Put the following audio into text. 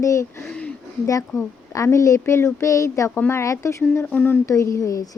দেখো আমি লেপে লুপে এই দেখো আমার এত সুন্দর উনুন তৈরি হয়েছে।